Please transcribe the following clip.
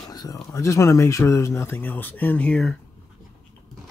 So I just want to make sure there's nothing else in here.